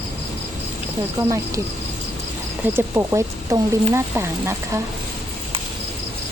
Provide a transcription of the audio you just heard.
เธอก็มาเก็บ เธอจะปลูกไว้ตรงริมหน้าต่างนะคะ